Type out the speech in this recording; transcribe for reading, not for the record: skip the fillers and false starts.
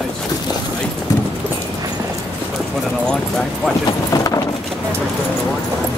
Nice last night. First one in a long time. Watch it. First one in a long time.